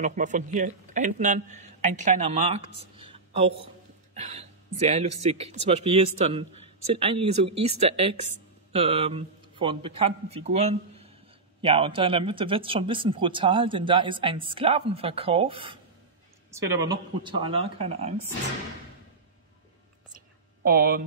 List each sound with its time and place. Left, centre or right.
0.0 s a man's voice: right
3.0 s a sound: centre
4.1 s a man's voice: right
7.4 s speech: right
7.7 s a man's voice: centre
20.6 s a man's voice: right